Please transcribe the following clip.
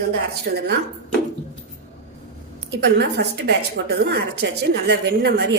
வந்து அரைச்சிட்டு வந்துடலாம். இப்போ நம்ம ஃபர்ஸ்ட் பேட்ச் போட்டதும் அரைச்சாச்சு. நல்லா வெண்ணெய் மாதிரி.